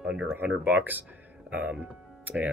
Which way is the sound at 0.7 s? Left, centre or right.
Right.